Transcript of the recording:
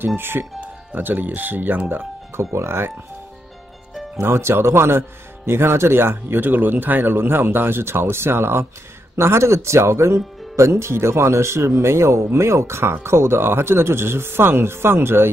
进去。那这里也是一样的，扣过来。然后脚的话呢，你看到这里啊，有这个轮胎的轮胎，我们当然是朝下了啊。那它这个脚跟本体的话呢是没有卡扣的啊，它真的就只是放着而已。